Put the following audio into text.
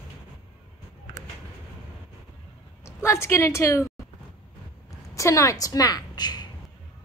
Let's get into tonight's match.